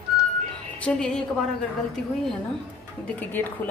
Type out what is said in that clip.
चलिए एक बार अगर गलती हुई है ना, देखिए गेट खुला।